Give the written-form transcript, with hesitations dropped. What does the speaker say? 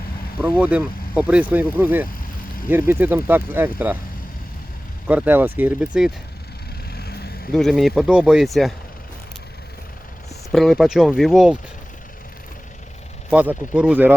Проводимо оприскування кукурузи гербіцидом Так Екстра. Кортевовський гербіцид. Дуже мені подобається. З прилипачом Віволт. Фаза кукурузи.